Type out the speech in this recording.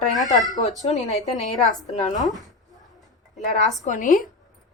అయినా తడుపుకోవచ్చు. నేనైతే నెయ్యి రాస్తున్నాను. ఇలా రాసుకొని.